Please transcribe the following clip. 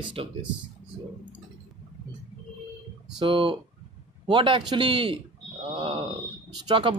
Of this. So what actually struck up.